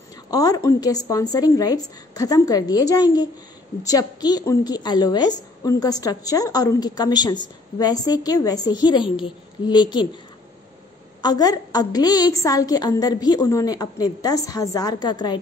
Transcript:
और उनके sponsoring rights ख़त्म कर दिए जाएंगे, जबकि उनकी LOS, उनका स्ट्रक्चर और उनके कमीशंस वैसे के वैसे ही रहेंगे। लेकिन अगर अगले एक साल के अंदर भी उन्होंने अपने 10,000 का।